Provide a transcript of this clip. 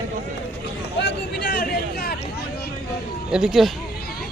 এদিকে।